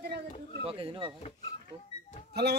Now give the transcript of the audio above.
ক কেজি নেবা ভাই? তাহলে।